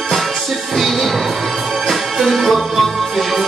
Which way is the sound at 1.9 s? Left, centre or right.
Centre.